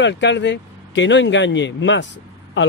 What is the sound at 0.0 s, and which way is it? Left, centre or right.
Speech, left.